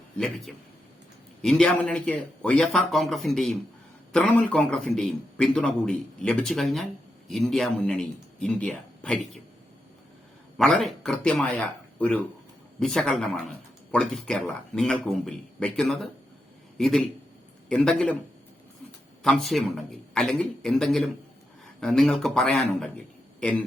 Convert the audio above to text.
ലഭിക്കും. ഇന്ത്യ മുന്നണിക്ക് YSR കോൺഗ്രസിന്റെയും തൃണമൂൽ കോൺഗ്രസിന്റെയും പിന്തുണ കൂടി ലഭിച്ചു കഴിഞ്ഞാൽ ഇന്ത്യ മുന്നണി ഇന്ത്യ ഭരിക്കും. വളരെ കൃത്യമായ ഒരു വിശകലനമാണ് പൊളിറ്റിക്സ് കേരള നിങ്ങൾക്ക് മുമ്പിൽ വയ്ക്കുന്നത്. ഇതിൽ എന്തെങ്കിലും സംശയമുണ്ടെങ്കിൽ അല്ലെങ്കിൽ എന്തെങ്കിലും നിങ്ങൾക്ക് പറയാനുണ്ടെങ്കിൽ.